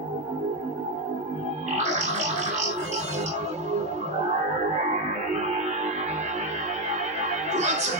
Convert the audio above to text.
Once